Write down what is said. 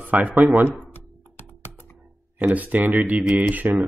5.1 and a standard deviation